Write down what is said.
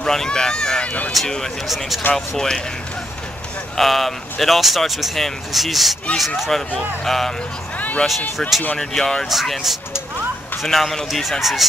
Running back, number 2, I think his name's Kyle Foy, and it all starts with him because he's incredible. Rushing for 200 yards against phenomenal defenses.